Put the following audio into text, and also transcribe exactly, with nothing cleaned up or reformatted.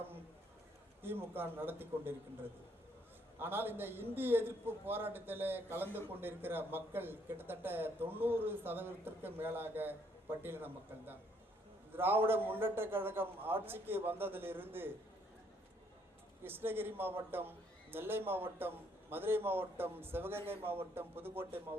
திமுக நடத்தி கொண்டிருக்கின்றது. ஆனால் இந்த இந்தி எதிர்ப்பு போராட்டத்தில் கலந்து கொண்டிருக்கிற மக்கள் கிட்டத்தட்ட தொண்ணூறு சதவீதத்திற்கு மேலாக பட்டியலின மக்கள் தான். திராவிட முன்னேற்ற கழகம் ஆட்சிக்கு வந்ததிலிருந்து கிருஷ்ணகிரி மாவட்டம், நெல்லை மாவட்டம், மதுரை மாவட்டம், சிவகங்கை மாவட்டம், புதுக்கோட்டை மாவட்டம்.